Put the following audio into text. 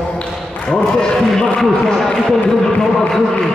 Olszewski, Matusiak i ten drugi po raz drugi.